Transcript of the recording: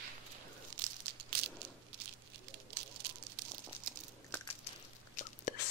The